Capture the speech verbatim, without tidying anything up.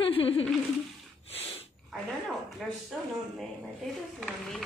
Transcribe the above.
I don't know. There's still no name. I think this is a.